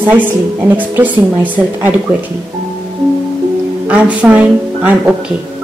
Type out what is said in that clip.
Concisely and expressing myself adequately. I'm fine, I'm okay.